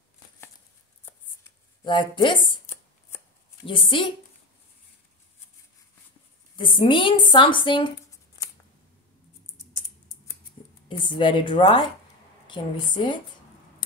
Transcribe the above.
Like this. You see? This means something is very dry. Can we see it?